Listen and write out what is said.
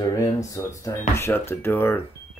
Are in, so it's time to shut the door.